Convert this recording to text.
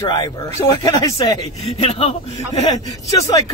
Driver. So what can I say? You know, just like.